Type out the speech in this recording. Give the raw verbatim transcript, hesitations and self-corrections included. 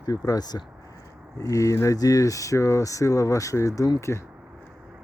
Співпрацю. І надіюсь, що сила вашої думки.